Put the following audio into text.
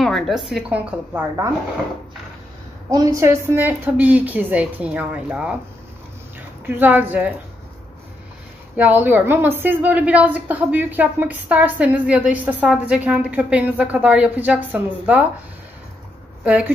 Vardı silikon kalıplardan. Onun içerisine tabii ki zeytinyağıyla güzelce yağlıyorum ama siz böyle birazcık daha büyük yapmak isterseniz ya da işte sadece kendi köpeğinize kadar yapacaksanız da.